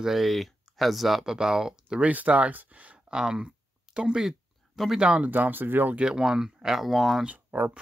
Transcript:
A heads up about the restocks. Don't be down in the dumps if you don't get one at launch or